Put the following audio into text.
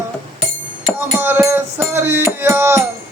আমারে সারিয়া।